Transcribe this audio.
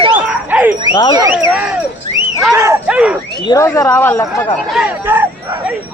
రాదు, ఈరోజే రావాలి లెక్క ప్రకారం.